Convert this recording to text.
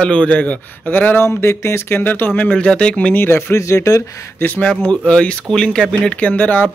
चालू हो जाएगा। अगर हम देखते हैं इसके अंदर तो हमें मिल जाता है एक मिनी रेफ्रिजरेटर, जिसमें आप इस कूलिंग कैबिनेट के अंदर आप